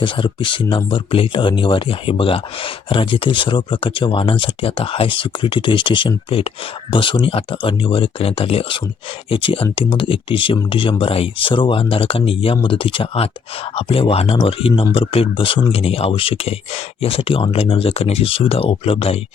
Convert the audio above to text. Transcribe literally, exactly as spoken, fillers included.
S R P C number plate अनिवार्य आहे. बघा, राज्यातील सर्व प्रकारच्या वाहनांसाठी आता हाय security registration plate बसवणे आता अनिवार्य करण्यात आले असून याची अंतिम मुदत एकतीस डिसेंबर आहे. सर्व वाहनधारकांनी या मुदतीच्या आत आपल्या वाहनांवर ही नंबर प्लेट बसवून घेणे आवश्यक आहे. यासाठी ऑनलाईन अर्ज करण्याची सुविधा उपलब्ध आहे.